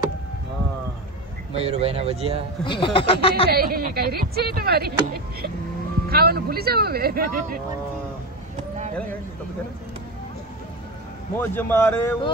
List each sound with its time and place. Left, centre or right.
1.5 s speech: right
2.6 s speech: centre
3.4 s speech: right
11.3 s a man's voice: centre